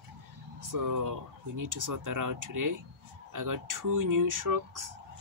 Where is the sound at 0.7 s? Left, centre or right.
Right.